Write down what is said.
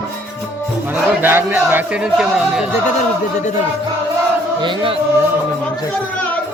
మనకు back side నుంచి camera ఉంది కదా. దగ్గర దగ్గర. ఏం కాదు. మంచిగా.